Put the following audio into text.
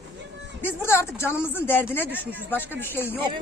Biz burada artık canımızın derdine düşmüşüz. Başka bir şey yok.